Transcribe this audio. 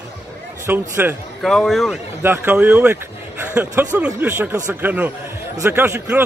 Sunce. Kao i uvek. Da, kao i uvek. To sam razmišljao kad sam krenuo. Zakaži kroz.